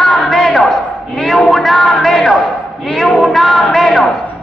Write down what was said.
Menos, ni una menos, ni una menos.